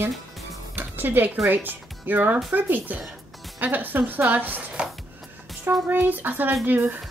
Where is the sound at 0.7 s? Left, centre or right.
Right.